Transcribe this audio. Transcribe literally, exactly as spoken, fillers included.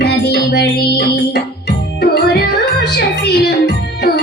നദി വഴി ഓരോ ഉഷസ്സിലും.